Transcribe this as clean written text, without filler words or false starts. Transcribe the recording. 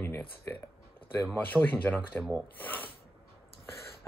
のやつで。例えばまあ商品じゃなくても、